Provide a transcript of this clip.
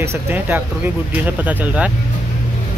देख सकते हैं ट्रैक्टर की गुड्डी से पता चल रहा है।